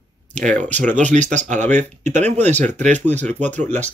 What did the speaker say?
Sobre dos listas a la vez, y también pueden ser tres, pueden ser cuatro, las